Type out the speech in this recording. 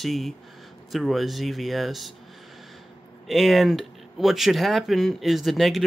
through a ZVS. And what should happen is the negative